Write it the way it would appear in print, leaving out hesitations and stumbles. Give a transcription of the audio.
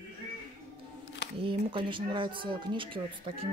И ему, конечно, нравятся книжки вот с такими.